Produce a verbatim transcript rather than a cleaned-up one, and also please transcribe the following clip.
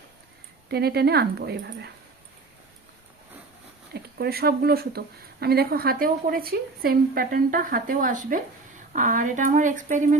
টেনে টেনে আনবো এইভাবে এক এক করে সবগুলো সুতো। আমি দেখো হাতেও করেছি, সেম প্যাটার্নটা হাতেও আসবে। আর এটা আমার এক্সপেরিমেন্ট।